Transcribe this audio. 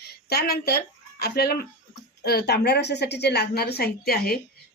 त्यानंतर आपल्याला तांबड्या रस्स्यासाठी जे लागणारं साहित्य आहे.